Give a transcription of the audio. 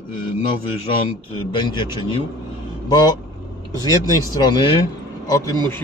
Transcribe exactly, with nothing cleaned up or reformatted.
nowy rząd będzie czynił, bo z jednej strony o tym musimy